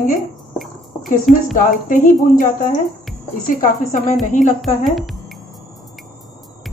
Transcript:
किशमिश डालते ही भुन जाता है, इसे काफ़ी समय नहीं लगता है।